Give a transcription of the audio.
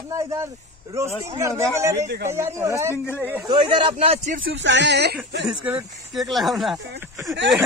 अपना इधर रोस्टिंग करने के लिए तैयारी हो रहा है। तो इधर अपना चिप्स उप्स आया है, इसके लिए केक लगाना।